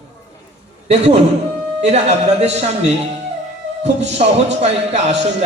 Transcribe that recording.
দেখুন, এরা আপনাদের সামনে খুব সহজ কয়েকটা আসন।